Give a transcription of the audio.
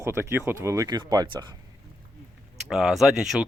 Отаких от великих пальцях. Задні чулки.